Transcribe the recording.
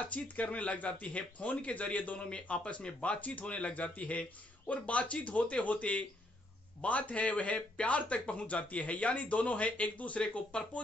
बातचीत करने लग जाती है। फोन के जरिए दोनों में आपस में बातचीत होने लग जाती है और बातचीत होते होते बात है वह प्यार तक पहुंच जाती है, यानी दोनों है एक दूसरे को प्रपोज।